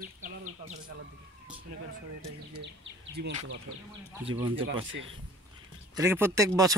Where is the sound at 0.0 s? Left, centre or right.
Right.